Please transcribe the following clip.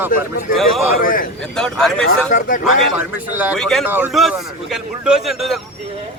Without permission, we can bulldoze and do the.